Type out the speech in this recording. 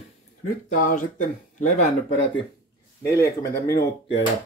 Nyt tää on sitten levännyt peräti 40 minuuttia ja